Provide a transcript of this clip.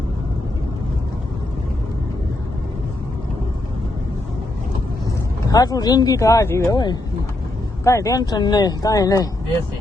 સાચું જિંદગી તો આ જીવે હોય, કાંઈ ટેન્શન નહીં, કાંઈ નહીં. દેશી.